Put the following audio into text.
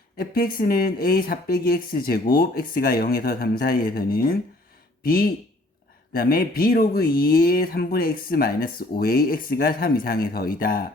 Fx는 a4 빼기 x제곱 x가 0에서 3 사이에서는 b, 그 다음에 b 로그 2의 3분의 x 마이너스 5a x가 3 이상에서이다.